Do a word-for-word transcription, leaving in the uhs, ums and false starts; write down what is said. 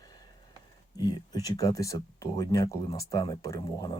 І дочекатися того дня, коли настане перемога над.